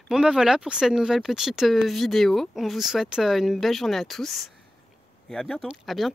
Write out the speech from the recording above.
Bon bah voilà pour cette nouvelle petite vidéo. On vous souhaite une belle journée à tous. Et à bientôt. À bientôt.